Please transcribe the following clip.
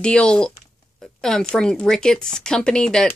Deal from Rickett's company that